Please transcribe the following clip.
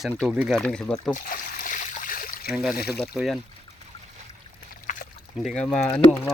Ang tubig galing sa bato. Yan, galing sa bato yan. Hindi nga maano.